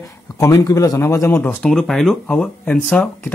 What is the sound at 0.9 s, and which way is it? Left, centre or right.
Speech, left.